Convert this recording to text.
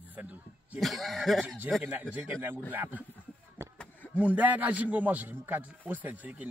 Jerikeni rangu rirapa. Munhu dai akachingomwa zviri mukati osiya jerikeni.